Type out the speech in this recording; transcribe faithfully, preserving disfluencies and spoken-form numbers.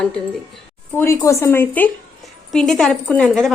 ఉంటుంది. పూరి కోసం అయితే పిండి తడుపుకున్నాను కదా.